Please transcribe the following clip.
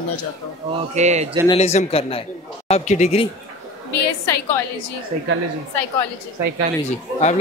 करना चाहता हूँ। ओके, जर्नलिज्म करना है। आपकी degree? BS psychology. Psychology. Psychology. Psychology. आप?